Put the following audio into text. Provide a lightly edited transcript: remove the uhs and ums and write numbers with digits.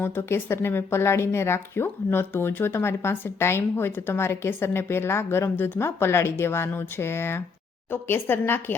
તો કેસરને મેં પલાળીને રાખ્યું નહોતું. જો તમારી પાસે ટાઈમ હોય તો તમારે કેસરને પહેલાં ગરમ દૂધમાં પલાળી દેવાનું છે. તો કેસર નાખી.